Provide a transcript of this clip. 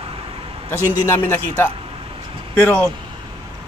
Kasi hindi namin nakita. Pero